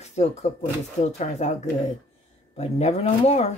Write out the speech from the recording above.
Still cook with it, still turns out good. But never no more.